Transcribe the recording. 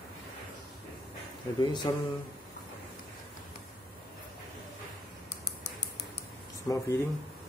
I'm doing some small feeding.